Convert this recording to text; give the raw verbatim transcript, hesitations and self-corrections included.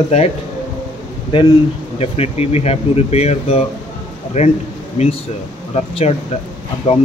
That, then definitely we have to repair the rent, means uh, ruptured abdominal.